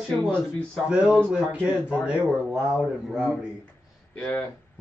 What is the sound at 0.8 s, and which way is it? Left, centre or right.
Speech, centre.